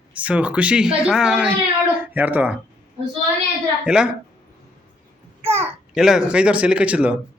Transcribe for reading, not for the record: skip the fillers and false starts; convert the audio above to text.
So ಖುಷಿ, hi. ಯಾರ್ತವ? Sony ಹತ್ರ. ಎಲ್ಲ ಎಲ್ಲ ಕೈ ತೋರ್ಸಿ, ಎಲ್ಲಿ ಕಚ್ಚಿದ್ಲು?